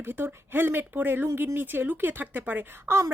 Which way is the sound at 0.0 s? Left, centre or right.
Right.